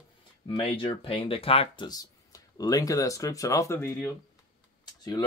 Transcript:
Major Paint the Cactus. Link in the description of the video. So you learn.